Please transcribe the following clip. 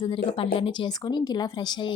తొందరగా పనులన్నీ చేసుకొని ఇంక ఇలా ఫ్రెష్ అయ్యి.